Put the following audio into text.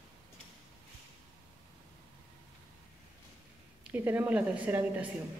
Y tenemos la tercera habitación.